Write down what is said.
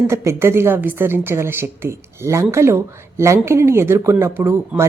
పెద్దదిగా విస్తరించగల శక్తి. లంకలో లంకిని ఎదుర్కొన్నప్పుడు.